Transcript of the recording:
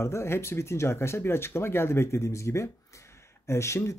Hepsi bitince arkadaşlar bir açıklama geldi beklediğimiz gibi. Şimdi